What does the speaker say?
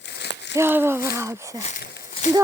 Я добрався.